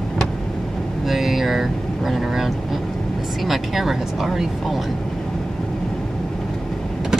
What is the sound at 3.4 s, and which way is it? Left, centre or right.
Speech, centre.